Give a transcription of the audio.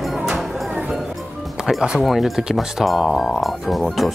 はい、朝ごはん入れてきました。今日の朝